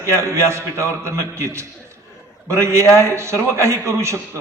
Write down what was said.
व्यासपीठावर तर नक्कीच. बरं, AI सर्व काही करू शकतं.